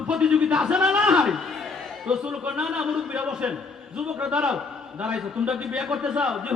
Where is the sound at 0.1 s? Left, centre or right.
Centre.